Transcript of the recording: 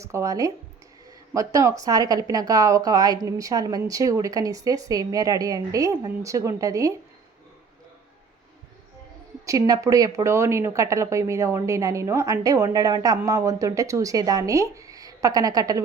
వేసుకోవాలి. మొత్తం ఒకసారి కలిపినాక ఒక 5 నిమిషాలు మంచిగా ఉడకనిస్తే సేమియా రెడీ అండి. మంచిగా ఉంటుంది. చిన్నప్పుడు ఎప్పుడో నేను కట్టెల పొయ్యి మీద వండినా నేను, అంటే వండడం అంటే అమ్మ వంతుంటే చూసేదాన్ని, పక్కన కట్టెలు.